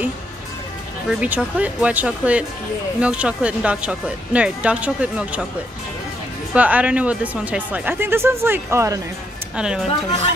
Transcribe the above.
Ruby chocolate, white chocolate, milk chocolate, and dark chocolate. No, dark chocolate, milk chocolate. But I don't know what this one tastes like. I think this one's like, oh, I don't know. I don't know what I'm talking about.